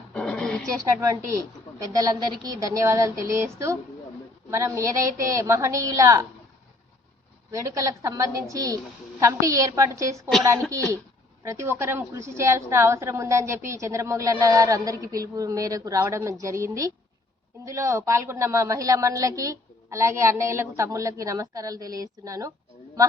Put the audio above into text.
ఇచ్చేసినటువంటి పెద్దలందరికీ ధన్యవాదాలు తెలియజేస్తూ, మనం ఏదైతే మహనీయుల వేడుకలకు సంబంధించి కమిటీ ఏర్పాటు చేసుకోవడానికి ప్రతి ఒక్కరం కృషి చేయాల్సిన అవసరం ఉందని చెప్పి చంద్రమౌళి అన్న గారు అందరికీ పిలుపు మేరకు రావడం జరిగింది. ఇందులో పాల్గొన్న మా మహిళా మనులకి, అలాగే అన్నయ్యలకు, తమ్ముళ్ళకి నమస్కారాలు తెలియజేస్తున్నాను.